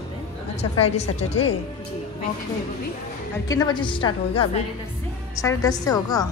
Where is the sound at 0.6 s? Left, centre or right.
Centre.